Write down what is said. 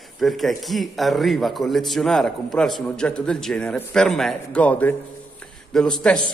Perché chi arriva a collezionare, a comprarsi un oggetto del genere, per me gode dello stesso.